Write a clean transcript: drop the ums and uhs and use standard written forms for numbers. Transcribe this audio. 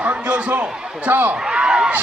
당겨서 자.